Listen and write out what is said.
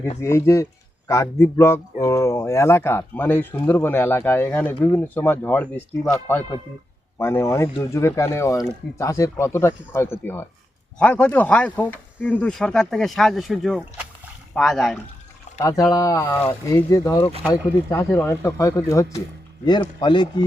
দেখেছি এই যে কাকদ্বীপ ব্লক এলাকার, মানে এই সুন্দরবন এলাকায় এখানে বিভিন্ন সময় ঝড় বৃষ্টি বা ক্ষয়ক্ষতি, মানে অনেক দুর্যোগের কারণে কি চাষের কতটা কি ক্ষয়ক্ষতি হয়? ক্ষয়ক্ষতি হয় খুব, কিন্তু সরকার থেকে সাহায্য সুযোগ পাওয়া যায় না। তাছাড়া এই যে ধরো ক্ষয়ক্ষতি, চাষের অনেকটা ক্ষয়ক্ষতি হচ্ছে, এর ফলে কি?